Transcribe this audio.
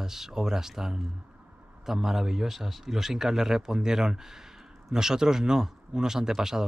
Obras tan, tan maravillosas. Y los incas le respondieron: nosotros no, unos antepasados.